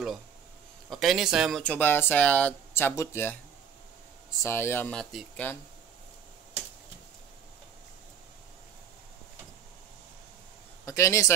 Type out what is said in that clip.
Loh. Oke, ini saya mau coba saya cabut ya. Saya matikan. Oke, ini saya